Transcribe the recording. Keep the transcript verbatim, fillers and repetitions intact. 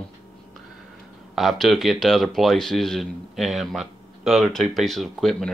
I've took it to other places, and, and my other two pieces of equipment.